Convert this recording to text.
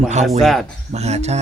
มหาชาติ มหาชาติ